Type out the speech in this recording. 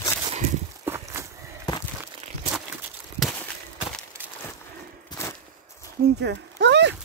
Nienke. Ah!